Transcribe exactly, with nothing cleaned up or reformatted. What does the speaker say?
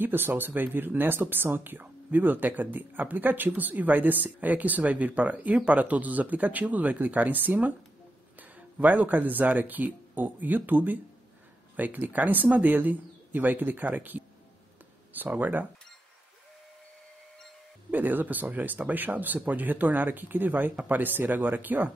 Aqui, pessoal, você vai vir nesta opção aqui, ó, biblioteca de aplicativos, e vai descer. Aí aqui você vai vir para ir para todos os aplicativos, vai clicar em cima, vai localizar aqui o YouTube, vai clicar em cima dele e vai clicar aqui. Só aguardar. Beleza, pessoal, já está baixado. Você pode retornar aqui que ele vai aparecer agora aqui, ó.